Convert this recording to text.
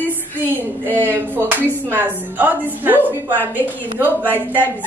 This thing for Christmas, all these plans people are making, hope by the time it's